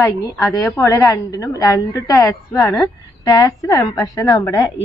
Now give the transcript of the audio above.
ഭംഗി. അതേപോലെ രണ്ടിനും രണ്ട് ടേസ്റ്റുമാണ്. ടേസ്റ്റ് പക്ഷെ നമ്മുടെ.